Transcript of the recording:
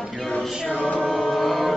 Kyosho.